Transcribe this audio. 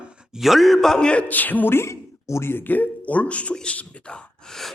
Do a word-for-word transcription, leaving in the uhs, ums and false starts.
열방의 재물이 우리에게 올 수 있습니다.